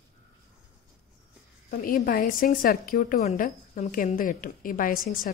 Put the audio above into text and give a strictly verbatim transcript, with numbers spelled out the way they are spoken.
അപ്പം ഈ biasing circuit കൊണ്ട് നമുക്ക് എന്ത് കിട്ടും? ഈ ബയസിങ്.